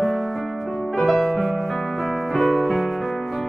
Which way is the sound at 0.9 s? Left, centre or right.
Centre.